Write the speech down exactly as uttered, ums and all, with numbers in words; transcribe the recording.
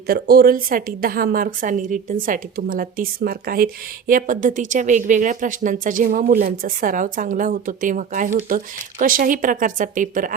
तर ओरलसाठी दहा मार्क्स आणि रिटनसाठी तुम्हाला तीस मार्क आहेत. या पद्धतीच्या वेगवेगळ्या प्रश्नांचा जेव्हा मुलांचा सराव चांगला होतो, तेव्हा काय होतं, कशाही प्रकारचा पेपर.